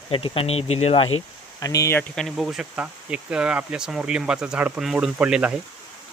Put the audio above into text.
या ठिकाणी दिलेला आहे. आणि या ठिकाणी बघू शकता, एक आपल्यासमोर लिंबाचं झाड पण मोडून पडलेलं आहे.